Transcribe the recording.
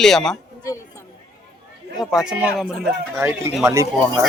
இல்லையாம்மா? ஏன் பச்சை மிளகா மட்டும்? காயத்ரிக்கு மல்லிகைப்பூ வாங்க.